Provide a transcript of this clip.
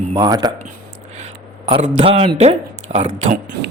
మాట, అర్ధ అంటే అర్థం.